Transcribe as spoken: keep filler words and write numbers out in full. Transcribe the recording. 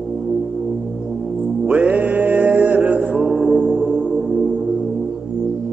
Wherefore?